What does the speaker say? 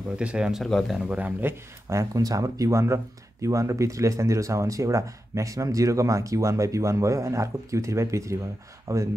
पऱ्यो। त्यसै अनुसार गर्दै जानु पऱ्यो हामीले है। यहाँ कुन छ हाम्रो P1 र P3 less than 0 छ भनेपछि एउटा maximum 0, Q1 by P1 भयो अनि अर्को Q3 by P3 भयो। अब।